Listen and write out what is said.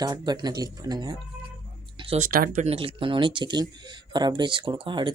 Start பட்டனை click பண்ணுங்கள். So start பட்டனை கிளிக் பண்ணோடனே checking for updates கொடுக்கும். அடுத்து.